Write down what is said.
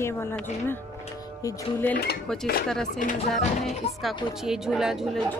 ये वाला जो है ना, ये झूले कुछ इस तरह से नज़ारा है इसका, कुछ ये झूला झूला।